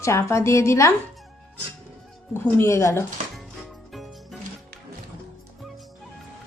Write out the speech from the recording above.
চাপা দিয়ে দিলাম, ঘুমিয়ে গেল।